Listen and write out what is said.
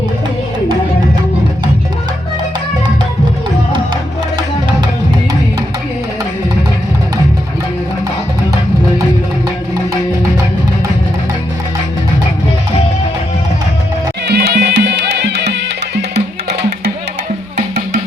(no speech)